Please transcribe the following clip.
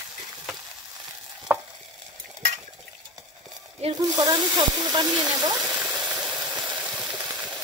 এরকম করে আমি সবগুলো বানিয়ে নেব।